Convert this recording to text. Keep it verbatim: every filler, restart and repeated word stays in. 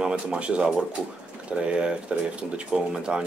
Máme Tomáše Závorku, který je, který je v tom teď momentálně.